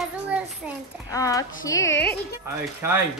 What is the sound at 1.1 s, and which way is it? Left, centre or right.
Speech, centre.